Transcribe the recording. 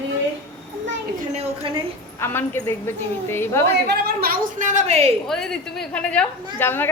এখানে ওখানে। আমানকে দেখবে টিভিতে এইভাবে। ও এবার আবার মাউস নাড়াবে। ও দিদি, তুমি ওখানে যাও, জানলার।